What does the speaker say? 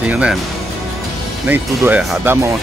Né? Nem tudo é errado. Dá a mão.